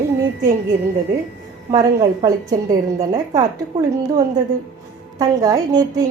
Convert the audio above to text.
நீர் தேங்கி இருந்தது. மரங்கள் பளிச்சென்று இருந்தன. காற்று குளிர்ந்து வந்தது. தங்காய், நேற்று.